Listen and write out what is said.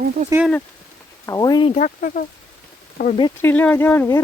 હું પછી હે ને આ ઓયણી ઢાંકતો હતો, આપણે બેટરી લેવા જવાનું.